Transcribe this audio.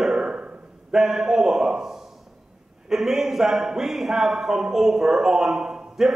Than all of us. It means that we have come over on different.